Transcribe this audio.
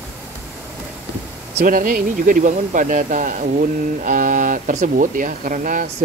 Sebenarnya ini juga dibangun pada tahun tersebut ya, karena